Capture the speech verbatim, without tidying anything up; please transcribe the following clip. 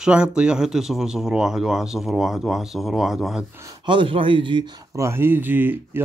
إيش راح يعطي؟ راح يعطي صفر صفر واحد واحد صفر واحد واحد صفر واحد واحد. هذا إيش راح يجي؟ راح يجي.